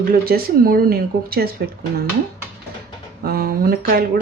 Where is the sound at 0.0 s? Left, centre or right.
Right.